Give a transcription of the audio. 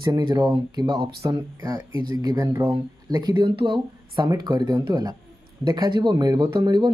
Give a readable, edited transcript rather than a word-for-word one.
Is ରଙ୍ଗ କିମ୍ବା option is given ରଙ୍ଗ ଲେଖିଦିଅନ୍ତୁ ଆଉ ସବମିଟ୍ କରିଦିଅନ୍ତୁ। ହେଲା, ଦେଖାଯିବ, ମିଳିବ ତ ମିଳିବ।